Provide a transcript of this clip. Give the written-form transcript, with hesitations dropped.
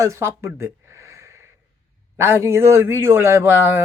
அது சாப்பிடுது. நான் ஏதோ ஒரு வீடியோவில்.